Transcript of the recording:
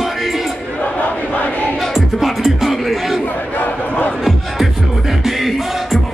Money. It's about to get ugly. You know what that means? Come on.